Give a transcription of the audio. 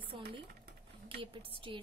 Only keep it straight.